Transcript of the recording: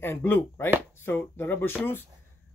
and blue, right? So the rubber shoes.